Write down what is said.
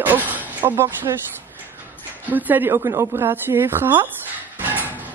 Ook op boxrust. Omdat Teddy ook een operatie heeft gehad.